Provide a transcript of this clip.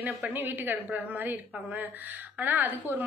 பண்ணி வீட்டுக்கு அனுப்புகிற மாதிரி இருப்பாங்க. ஆனால் அதுக்கு ஒரு